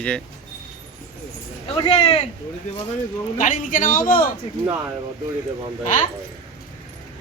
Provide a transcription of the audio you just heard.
যে গাড়ি নিচে নামাবো। না, এবার দড়িতে বাঁধা। হ্যাঁ?